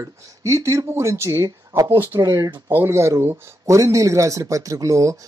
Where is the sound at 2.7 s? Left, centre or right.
Right.